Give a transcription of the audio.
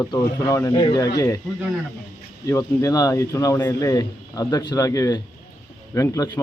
ಇವತ್ತು ಚುನಾವಣೆ ನಿಗದಿಯಾಗಿ ಇವತ್ತಿನ ದಿನ ಈ ಚುನಾವಣೆಯಲ್ಲಿ ಅಧ್ಯಕ್ಷರಾಗಿ ವೆಂಕಟಲಕ್ಷ್ಮ.